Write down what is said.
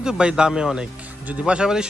কিন্তু ভাই দামে অনেক। যদি বাসা বাড়ির।